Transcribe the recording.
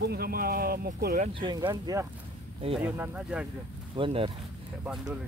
Bung sama mukul kan, swing kan dia. Iya. Ayunan aja gitu. Bener. Kayak bandul.